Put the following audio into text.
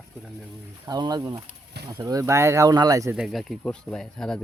খাওয়ান লাগবে না মাছের, ওই বাইরে খাওয়ান হালাইছে, দেখা কি করছে ভাই সারাদিন।